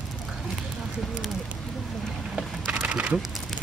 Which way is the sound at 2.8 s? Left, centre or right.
Right.